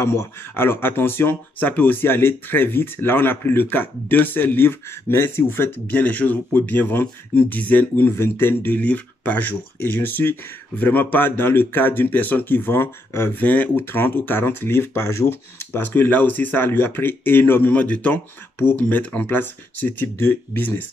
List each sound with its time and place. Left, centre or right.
0.0 s speech: left
13.4 s speech: left